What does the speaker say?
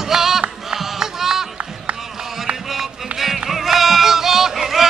Hurrah! Hurrah! A hearty welcome then, hurrah! Hurrah!